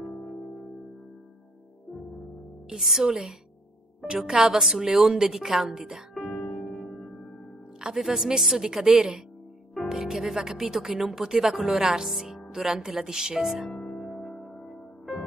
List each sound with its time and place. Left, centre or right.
2.7 s a woman's voice: centre
6.7 s music: centre
7.8 s speech: centre
13.7 s music: centre